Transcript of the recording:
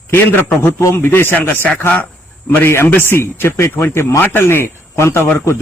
కేంద్ర ప్రభుత్వం, విదేశాంగ శాఖ, మరి ఎంబసీ చెప్పేటువంటి మాటల్ని కొంతవరకు.